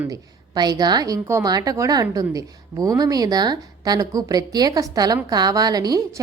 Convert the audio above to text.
పైగా ఇంకో మాట కూడా అంటుంది. భూమి మీద తనకు ప్రత్యేక స్థలం కావాలని.